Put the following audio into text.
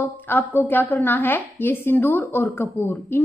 आपको क्या करना है, ये सिंदूर और कपूर, इन